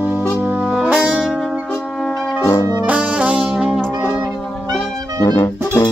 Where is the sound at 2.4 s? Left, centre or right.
Left.